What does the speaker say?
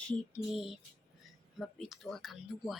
คลิปนี้มาปิดตัวกันด้วย